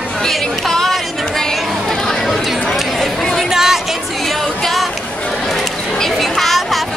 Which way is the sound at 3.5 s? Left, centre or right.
Centre.